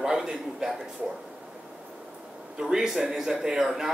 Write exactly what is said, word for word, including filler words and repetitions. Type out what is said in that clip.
Why would they move back and forth? The reason is that they are now.